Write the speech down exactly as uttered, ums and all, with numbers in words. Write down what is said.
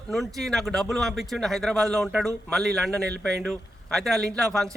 నుంచి నాకు డబ్బులు పంపించిండు. హైదరాబాద్లో ఉంటాడు, మళ్ళీ లండన్ వెళ్ళిపోయిండు. అయితే వాళ్ళ ఇంట్లో ఫంక్షన్.